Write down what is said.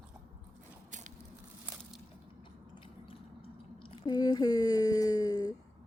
으흐.